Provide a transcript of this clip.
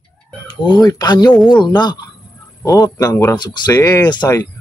Oi, panyul nah. Oh, pengangguran sukses ai.